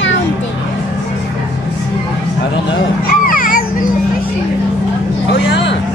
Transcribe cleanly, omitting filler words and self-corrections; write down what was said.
I don't know. Oh yeah.